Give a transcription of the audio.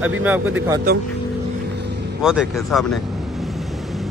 अभी मैं आपको दिखाता हूँ, वो देखें सामने।